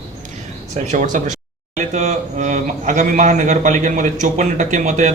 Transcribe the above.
साहेब, शेवटचा प्रश्न तर आगामी महानगरपालिकेमध्ये 54% मतं या.